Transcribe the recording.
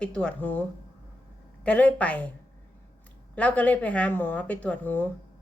ตรวจหู ก็เลยไป เราก็เลยไปหาหมอไปตรวจหู